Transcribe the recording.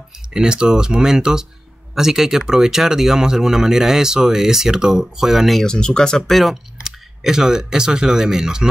en estos momentos. Así que hay que aprovechar, digamos, de alguna manera eso. Es cierto, juegan ellos en su casa, pero eso es lo de menos, ¿no?